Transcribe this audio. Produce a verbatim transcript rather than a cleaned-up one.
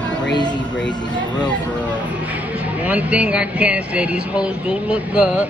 Crazy, crazy, for real, for real. One thing I can't say, these hoes do look good.